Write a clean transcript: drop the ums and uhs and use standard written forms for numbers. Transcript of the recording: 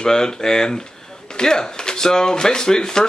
About, and yeah, so basically, first.